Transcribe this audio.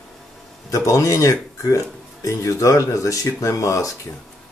Дополнение к индивидуальной защитной маске.